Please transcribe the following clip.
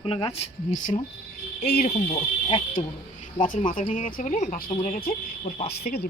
গাছ নিয়ে এসেছিলাম, এইরকম বড়, এত বড় গাছের মাথা ভেঙে গেছে বলে গাছটা মরে গেছে। ওর পাশ থেকে দুটো।